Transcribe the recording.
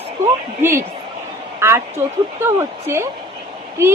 Vitz. আর চতুর্থ হচ্ছে।